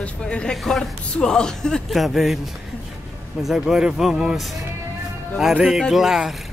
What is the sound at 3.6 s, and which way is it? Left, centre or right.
Speech, centre.